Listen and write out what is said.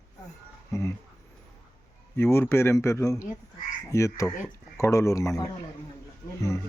ఈ ఊరు పేరు ఏం పేరు? ఈతతోపు, కొడవలూరు మండలం. కొడవలూరు మండలం, నెల్లూరు.